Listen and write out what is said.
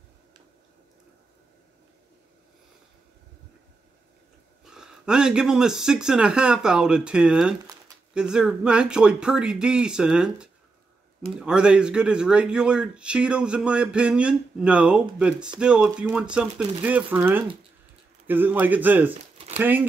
I'm going to give them a 6.5 out of 10 because they're actually pretty decent. Are they as good as regular Cheetos in my opinion? No, but still, if you want something different, because like it says, tangy.